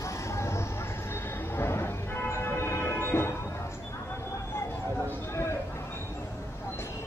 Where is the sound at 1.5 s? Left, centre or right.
Left.